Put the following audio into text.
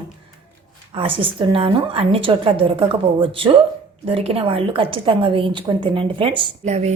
ఆశిస్తున్నాను. అన్ని చోట్ల దొరకకపోవచ్చు, దొరికిన వాళ్ళు ఖచ్చితంగా వేయించుకొని తినండి ఫ్రెండ్స్. ఇలా.